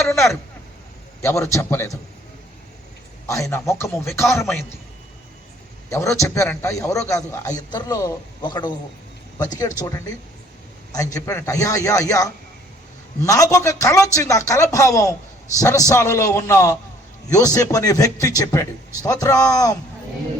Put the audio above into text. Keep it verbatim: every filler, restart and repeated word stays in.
ఉన్నారు. ఎవరు చెప్పలేదు. ఆయన ముఖము వికారమైంది. ఎవరో చెప్పారంట, ఎవరో కాదు, ఆ ఇద్దరిలో ఒకడు బతికాడు చూడండి. ఆయన చెప్పాడంట, అయ్యా అయ్యా అయ్యా, నాకు ఒక కల వచ్చింది. ఆ కలభావం సరసాలలో ఉన్న యోసేపు అనే వ్యక్తి చెప్పాడు. స్తోత్రం.